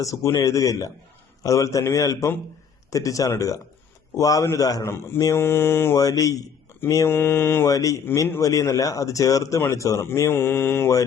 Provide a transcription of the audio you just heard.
സുക്കൂൻ എഴുതുകയില്ല. അതുപോലെ തൻവീൻ അല്പം തെറ്റിച്ചാണ് ഇടുക. വാവിന് ഉദാഹരണം മ്യൂ വലി, മ്യൂ വലി, മിൻ വലി എന്നല്ല, അത് ചേർത്ത് മണിച്ചോണം. മ്യൂ.